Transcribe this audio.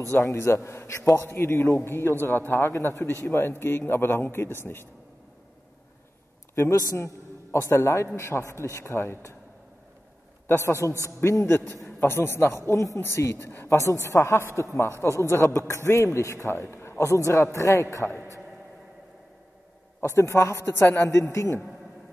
Sozusagen dieser Sportideologie unserer Tage natürlich immer entgegen, aber darum geht es nicht. Wir müssen aus der Leidenschaftlichkeit, das, was uns bindet, was uns nach unten zieht, was uns verhaftet macht, aus unserer Bequemlichkeit, aus unserer Trägheit, aus dem Verhaftetsein an den Dingen.